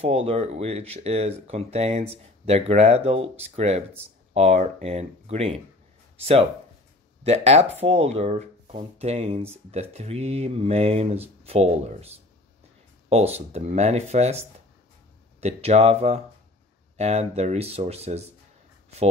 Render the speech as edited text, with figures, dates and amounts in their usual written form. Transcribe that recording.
Folder, which is contains the Gradle scripts, are in green. So the app folder contains the three main folders. Also the manifest, the Java, and the resources.